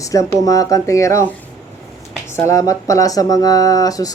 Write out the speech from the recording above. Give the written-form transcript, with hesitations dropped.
Lang po mga kantingero. Salamat pala sa mga.